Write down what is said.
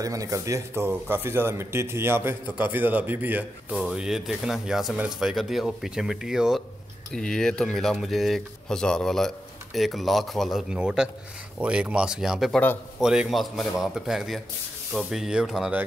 मैंने कर दिया। तो काफ़ी ज़्यादा मिट्टी थी यहाँ पे, तो काफ़ी ज़्यादा अभी भी है। तो ये देखना, यहाँ से मैंने सफाई कर दी है और पीछे मिट्टी है। और ये तो मिला मुझे 1000 वाला, 1 लाख वाला नोट है। और एक मास्क यहाँ पे पड़ा और एक मास्क मैंने वहाँ पे फेंक दिया। तो अभी ये उठाना रह।